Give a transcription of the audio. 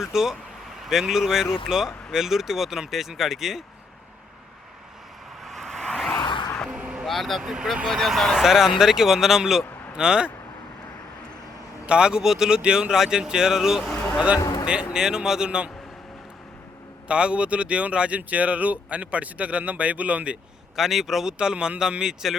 To Bengaluru పోయే రూట్లో వెల్దుర్తి పోతున్నాం స్టేషన్ కాడికి. వాడు తప్ప ఇప్పుడే ఫోన్ చేస్తాడు. సరే, అందరికీ వందనములు. తాగుబోతులు దేవుని రాజ్యం చేరరు. అద నేను మధున్నాం. తాగుబోతులు దేవుని రాజ్యం చేరరు అని పరిశుద్ధ గ్రంథం బైబిల్లో ఉంది. కానీ ఈ ప్రభుత్వాలు మందమ్మి ఇచ్చలు.